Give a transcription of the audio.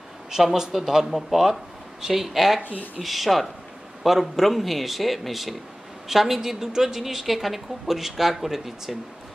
সমস্ত ধর্মপথ সেই একই ঈশ্বর পরব্রহ্মে এসে মেশে। স্বামীজি দুটো জিনিসকে এখানে খুব পরিষ্কার করে দিচ্ছেন।